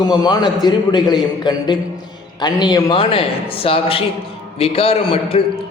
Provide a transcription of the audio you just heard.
குங்குமமான திருவிடைகளையும் கண்டு அந்நியமான சாட்சி விகாரமற்று.